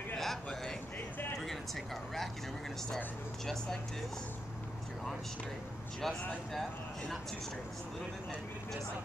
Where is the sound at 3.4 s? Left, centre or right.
Centre.